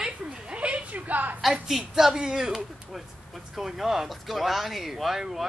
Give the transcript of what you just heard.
Away from me. I hate you guys. FTW! What's going on? What's going on here? Why?